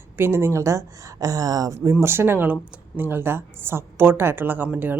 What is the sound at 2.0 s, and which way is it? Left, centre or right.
Speech, right.